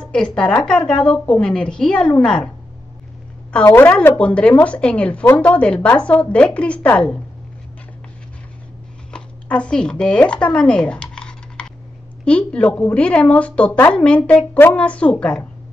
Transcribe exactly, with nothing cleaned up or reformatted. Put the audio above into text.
Estará cargado con energía lunar. Ahora lo pondremos en el fondo del vaso de cristal. Así, de esta manera. Y lo cubriremos totalmente con azúcar.